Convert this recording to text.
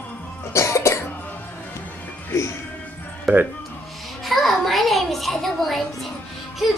Go ahead. Hello, my name is Heather Williamson. Who